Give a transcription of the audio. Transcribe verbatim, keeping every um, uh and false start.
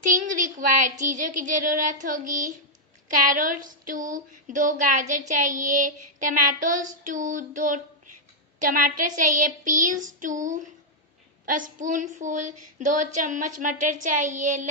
Thing required, चीज़ों की ज़रूरत होगी। कैरोट्स टू, दो गाजर चाहिए। टमाटोज टू, दो टमाटर चाहिए। Peas to spoonful, दो चम्मच मटर चाहिए।